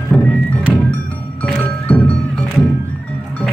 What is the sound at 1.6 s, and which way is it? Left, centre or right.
Music, centre.